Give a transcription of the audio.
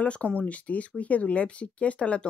Άλλος κομμουνιστής που είχε δουλέψει και στα.